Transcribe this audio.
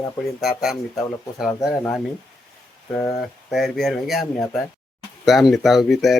पडेल. तर आता आम्ही तावला पोसाळा झाला ना आम्ही, तर तयार बियार होई आम्ही आता. तर आम्ही ताव बी तयार.